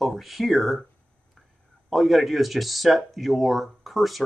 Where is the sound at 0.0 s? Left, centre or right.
Centre.